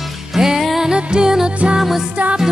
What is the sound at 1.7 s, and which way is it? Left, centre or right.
Music, centre.